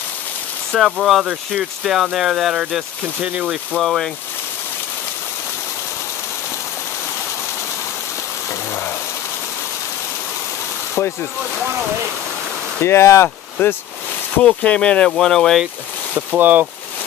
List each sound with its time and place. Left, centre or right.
0.7 s speech: centre
3.2 s speech: right
3.8 s speech: centre
12.8 s speech: left
13.6 s speech: left
14.3 s speech: left
15.0 s speech: centre
16.2 s speech: right